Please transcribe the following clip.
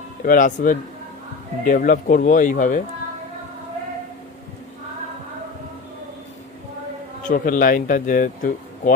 এবার আস্তে আস্তে ডেভেলপ করব এইভাবে। চোখের লাইনটা যেহেতু।